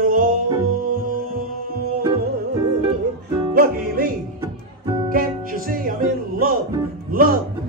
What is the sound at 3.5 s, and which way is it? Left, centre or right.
Music, right.